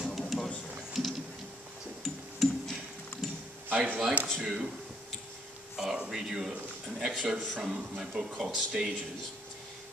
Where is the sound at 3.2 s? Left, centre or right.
Centre.